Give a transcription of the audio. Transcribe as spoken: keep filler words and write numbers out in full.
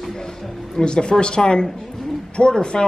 It was the first time Porter found.